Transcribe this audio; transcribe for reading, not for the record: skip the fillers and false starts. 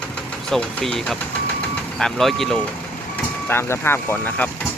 ส่งฟรีครับ 300 กิโล ตามสภาพก่อนนะครับ